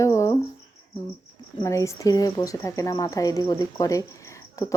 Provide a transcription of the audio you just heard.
ও মানে স্থির হয়ে বসে থাকে না, মাথা এদিক ওদিক করে। তো।